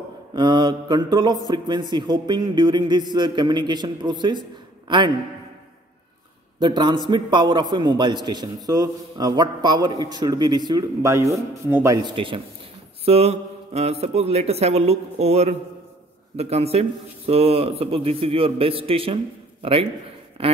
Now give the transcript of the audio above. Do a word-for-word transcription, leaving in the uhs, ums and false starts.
uh, control of frequency hopping during this uh, communication process and the transmit power of a mobile station. So uh, what power it should be received by your mobile station. So uh, suppose let us have a look over the concept. So suppose this is your base station, right?